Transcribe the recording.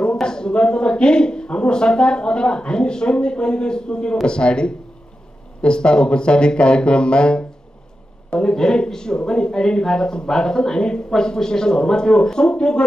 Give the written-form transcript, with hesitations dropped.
गर्नमा केही हाम्रो सरकार अथवा हामी स्वयं नै कहिले कहीँ चुकेको पछाडि यस्ता औपचारिक कार्यक्रममा भन्ने धेरै इस्युहरू पनि आइडेन्टिफाई भएका छन्। हामी पछिको सेसनहरूमा त्यो।